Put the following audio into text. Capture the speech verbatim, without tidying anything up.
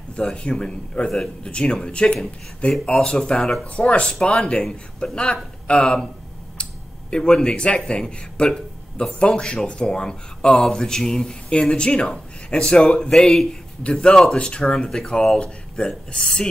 The human, or the, the genome of the chicken, they also found a corresponding, but not, um, it wasn't the exact thing, but the functional form of the gene in the genome. And so they developed this term that they called the C.